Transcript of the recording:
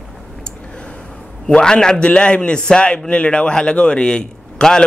Wa can Cabdillaahi bni Saa'ib nin la yidhaha waxaa laga wariyey qaala.